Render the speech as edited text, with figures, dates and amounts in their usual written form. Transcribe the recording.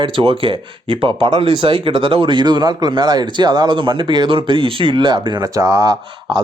ஆயிடுச்சு, ஓகே. இப்போ படம் ரிலீஸ் ஆகி கிட்டத்தட்ட ஒரு 20 நாட்கள் மேலே ஆயிடுச்சு. அதனால் வந்து மன்னிப்பு கேட்கறது ஒரு பெரிய இஷ்யூ இல்லை அப்படின்னு நினச்சா.